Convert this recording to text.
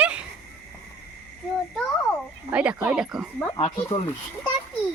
ওই দেখো, ওই দেখো। 840।